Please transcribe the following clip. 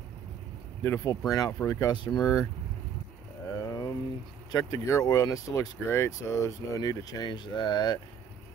Did a full printout for the customer. Checked the gear oil and it still looks great, so there's no need to change that.